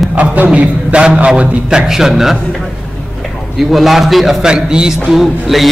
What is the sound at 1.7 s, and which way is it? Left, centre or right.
A man's voice, centre.